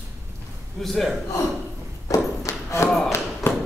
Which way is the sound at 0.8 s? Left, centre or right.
Centre.